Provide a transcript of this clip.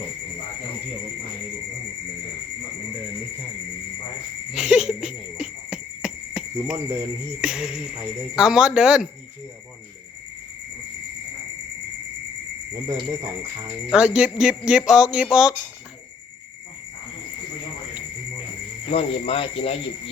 ต้องเชื่อว่าไอ้พูดเลยมันเดินได้แค่นี้ มันเดินได้ไงวะ คือม่อนเดินให้พี่ไปได้แค่ เอามอสเดิน พี่เชื่อม่อนเลย มันเดินได้สองครั้ง เอาหยิบหยิบหยิบออกหยิบออก พี่ม่อน นอนหยิบมากินแล้วหยิบ